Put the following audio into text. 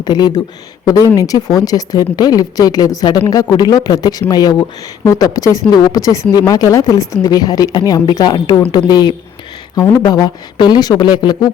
తెలియదు. ఉదయం నుంచి ఫోన్ చేస్తుంటే లిఫ్ట్ చేయట్లేదు. సడన్గా గుడిలో ప్రత్యక్షమయ్యావు. నువ్వు తప్పు చేసింది ఒప్పు చేసింది మాకెలా తెలుస్తుంది విహారి అని అంబిక అంటూ ఉంటుంది. అవును బావా, పెళ్లి శుభలేఖలకు